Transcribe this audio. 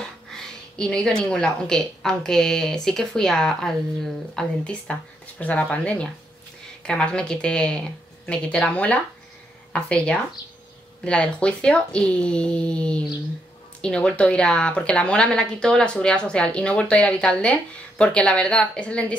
Y no he ido a ningún lado, aunque sí que fui al dentista después de la pandemia. Que además me quité la muela hace ya, de la del juicio, y no he vuelto a ir a... Porque la muela me la quitó la Seguridad Social y no he vuelto a ir a Vitaldent porque la verdad es el dentista.